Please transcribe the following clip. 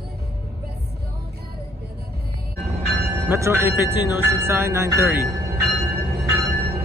Metro 815 Oceanside, 9:30.